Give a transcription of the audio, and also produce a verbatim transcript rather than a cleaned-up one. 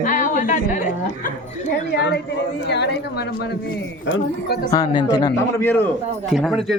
ఆ, నేను తినను. మీరు తినను.